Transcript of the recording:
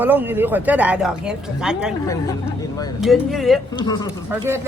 ลงอีหลีข่อยจะได้ดอกเฮ็ดขายกัน แม่นดินไว้ ยืนยี่หลีเขาช่วย